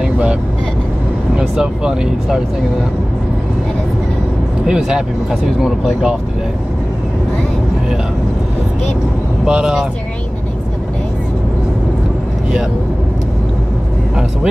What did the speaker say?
But it was so funny. He started singing that. That is funny. He was happy because he was going to play golf today. What? Yeah. It's good. But it's supposed to rain the next couple days. Yeah. All right, so we